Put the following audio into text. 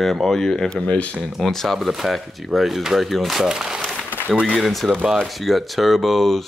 All your information on top of the packaging, right? It's right here on top. Then we get into the box. You got Turbos.